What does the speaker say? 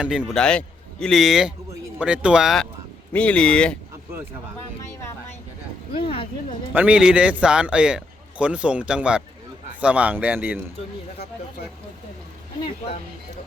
นดินผู้ใดอีหลีบ่ได้ตัว มีอีหลี อำเภอสว่าง ไม่หาซื้อเลย มันมีอีหลีเดสารเอ้ยขนส่งจังหวัดสว่างแดนดิน ตัวนี้นะครับจะฝาก อันนี้ ติดตาม